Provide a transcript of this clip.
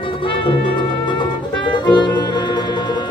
(no speech)